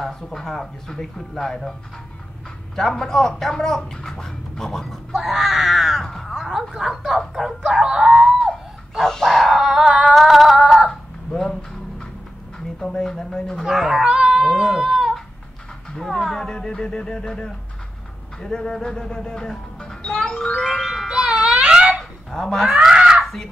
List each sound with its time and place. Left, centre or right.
0.0 s speech: centre
5.1 s a sound: centre
6.3 s music: centre
8.3 s dog: centre
10.9 s fowl: centre
12.5 s speech: centre
13.7 s speech: centre
14.4 s speech: centre
16.0 s speech: centre
20.8 s music: centre
21.1 s babbling: centre
22.3 s speech: centre
22.8 s a sound: centre
23.2 s crow: centre